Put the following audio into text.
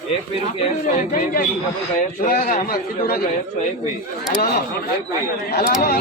21 રૂપિયા, 121 રૂપિયા બોલ ભાઈ, 121 121. 21.